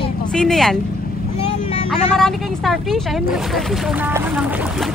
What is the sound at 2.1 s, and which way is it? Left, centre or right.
Speech, centre.